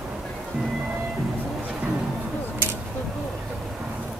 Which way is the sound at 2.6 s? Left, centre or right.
Right.